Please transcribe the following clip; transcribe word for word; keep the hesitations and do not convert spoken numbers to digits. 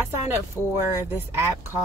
I signed up for this app called